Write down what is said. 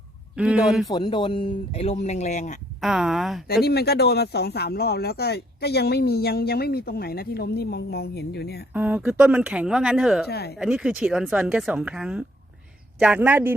ที่โดนฝนโดนไอ้ลมแรงๆอ่ะ อ๋อ แต่นี่มันก็โดนมาสองสามรอบแล้วก็ยังไม่มียังไม่มีตรงไหนนะที่ล้มที่มองเห็นอยู่เนี่ย อ๋อคือต้นมันแข็งว่างั้นเถอะ ใช่ อันนี้คือฉีดออนซอนแค่สองครั้ง จากหน้าดิน